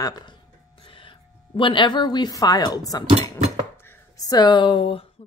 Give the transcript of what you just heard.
Whenever we filed something. So.